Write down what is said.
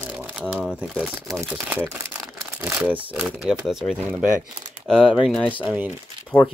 Oh, I think that's, let me just check. Make sure that's everything. Yep, that's everything in the bag. Very nice. I mean, Porky.